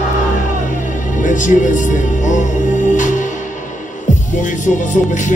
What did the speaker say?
Lecimy z tym, o. Moje słowa są.